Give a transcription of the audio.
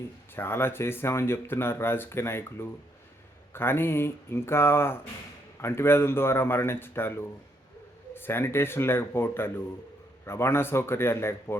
చాలా చేశామని చెప్తున్నారు రాజకీయ నాయకులు. కానీ ఇంకా అంటువ్యాధుల ద్వారా మరణించటాలు, శానిటేషన్ లేకపోవటాలు, రవాణా సౌకర్యాలు లేకపోవటాలు.